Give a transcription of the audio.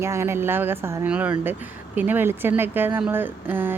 അങ്ങനെ എല്ലാ വക സാധനങ്ങളും ഉണ്ട്. പിന്നെ വെളിച്ചെണ്ണയൊക്കെ നമ്മൾ.